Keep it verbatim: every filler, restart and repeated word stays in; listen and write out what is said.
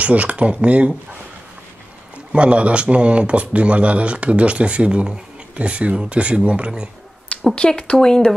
Pessoas que estão comigo. Mais nada, acho que não, não posso pedir mais nada. Acho que Deus tem sido, tem sido, tem sido bom para mim. O que é que tu ainda